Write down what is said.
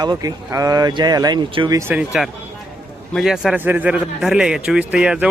आवक आहे ज्या या लाईनी 24 आणि 4, म्हणजे या सरासरी जर धरल्या या 24 तर या जवळ.